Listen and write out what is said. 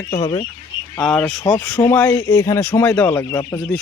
রাখতে হবে। আর সব সময় এইখানে সময় দেওয়া লাগবে। আপনার যদি